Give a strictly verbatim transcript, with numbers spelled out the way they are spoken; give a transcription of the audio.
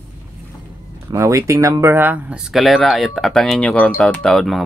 Mga waiting number ha, eskalera, atangin nyo karon taod-taod mga.